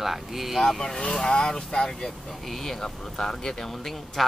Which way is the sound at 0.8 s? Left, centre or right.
Centre.